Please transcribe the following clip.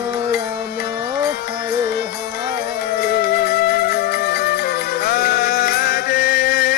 Rama, Hare Hare. Hare.